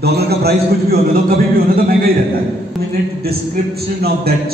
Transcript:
Dollar का price कुछ भी होने दो, कभी भी होने दो, महंगा ही रहता है। Minute description of that.